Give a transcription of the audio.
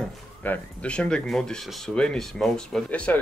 კაი. და შემდეგ მოდის სვენის მაუსპადი. ეს არის.